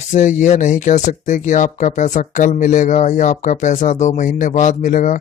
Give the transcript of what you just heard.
से ये नहीं कह सकते कि आपका पैसा कल मिलेगा या आपका पैसा 2 महीने बाद मिलेगा।